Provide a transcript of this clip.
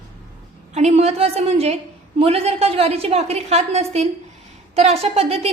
आणि महत्त्वाचं म्हणजे मुलं जर का ज्वारीची भाकरी खात नसतील तर अशा पद्धतीने.